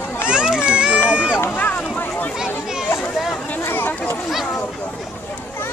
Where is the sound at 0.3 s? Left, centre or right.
Centre.